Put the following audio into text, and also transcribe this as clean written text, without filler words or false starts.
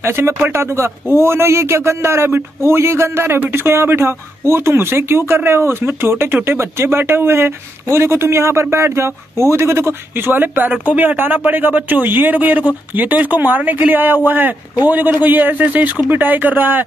ऐसे मैं पलटा दूंगा। ओ नो, ये क्या गंदा रैबिट, ओ ये गंदा रैबिट, इसको यहाँ बैठा। ओ तुम उसे क्यों कर रहे हो, उसमें छोटे छोटे बच्चे बैठे हुए हैं। वो देखो तुम यहाँ पर बैठ जाओ। वो देखो देखो इस वाले पैरट को भी हटाना पड़ेगा बच्चों। ये देखो ये देखो, ये तो इसको मारने के लिए आया हुआ है। वो देखो देखो ये ऐसे ऐसे इसको पिटाई कर रहा है।